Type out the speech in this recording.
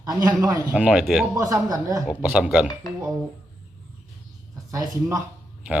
อันนี้อันน้อย อันน้อยเตี้ย บ่ซ้ำกันเด้อ โอ้บ่ซ้ำกัน กูเอาสายสิญจน์เนาะ คร